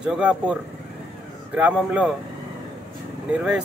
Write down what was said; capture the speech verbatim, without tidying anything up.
జోగాపూర్ గ్రామంలో నిర్వహి.